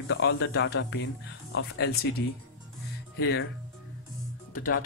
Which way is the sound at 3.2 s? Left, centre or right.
Left.